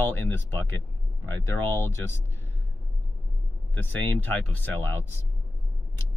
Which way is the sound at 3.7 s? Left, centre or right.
Centre.